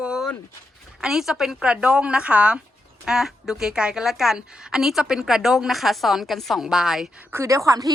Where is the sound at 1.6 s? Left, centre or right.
Centre.